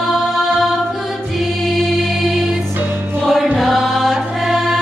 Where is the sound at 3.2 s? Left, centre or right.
Centre.